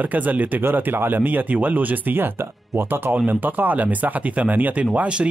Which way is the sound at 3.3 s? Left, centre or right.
Right.